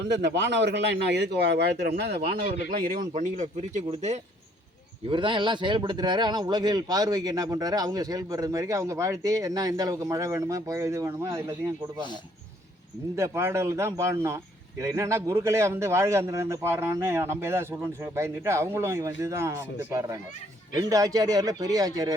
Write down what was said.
வந்து இந்த வானவர்கள்லாம் என்ன எதுக்கு வாழ்த்துறோம்னா, அந்த வானவர்களுக்கெல்லாம் இறைவன் பணிகளை பிரித்து கொடுத்து இவர் தான் எல்லாம் செயல்படுத்துறாரு. ஆனால் உலகில் பார்வைக்கு என்ன பண்ணுறாரு, அவங்க செயல்படுறது மாதிரி அவங்க வாழ்த்தி என்ன எந்த அளவுக்கு மழை வேணுமா, இது வேணுமா, அது எல்லாத்தையும் கொடுப்பாங்க. இந்த பாடல் தான் பாடணும். இதில் என்னென்னா குருக்களே வந்து வாழ்க அந்த பாடுறான்னு நம்ம எதாவது சொல்லணும்னு சொல்லி பயந்துட்டு அவங்களும் வந்து தான் வந்து பாடுறாங்க. ரெண்டு ஆச்சாரியாரில் பெரிய ஆச்சாரியார்.